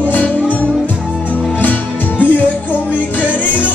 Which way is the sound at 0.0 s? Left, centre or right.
Left.